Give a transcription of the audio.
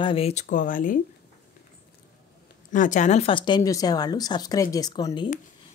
వేయించుకోవాలి. నా channel first time చూసేవాళ్ళు సబ్స్క్రైబ్ చేసుకోండి.